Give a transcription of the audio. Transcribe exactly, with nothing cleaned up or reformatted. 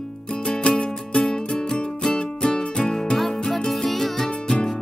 I've got the feeling.